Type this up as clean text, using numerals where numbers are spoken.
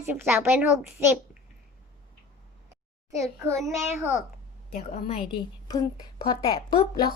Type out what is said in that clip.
52 เป็น 60 สูตรคูณแม่ 6 เดี๋ยวเอาใหม่ดิเพิ่งพอแตะปุ๊บแล้ว